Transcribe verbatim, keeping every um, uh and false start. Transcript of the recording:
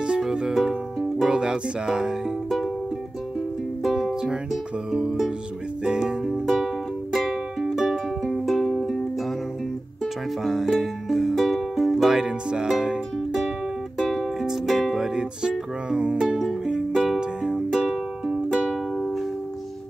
For the world outside, turn close within. I don't try and find the light inside. It's lit, but it's growing dim.